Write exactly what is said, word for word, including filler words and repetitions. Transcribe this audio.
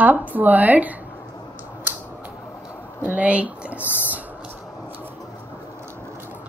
Upward like this.